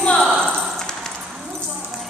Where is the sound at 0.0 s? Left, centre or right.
Centre.